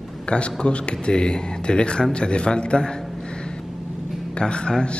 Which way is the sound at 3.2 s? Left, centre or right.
Left.